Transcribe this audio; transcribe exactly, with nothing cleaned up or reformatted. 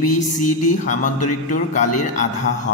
B C D সামান্তৰিকটোৰ কালিৰ আধা হয়।